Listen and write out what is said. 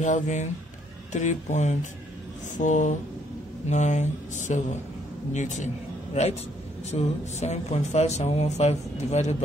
Having 3.497 Newton, right? So 7.5715 divided by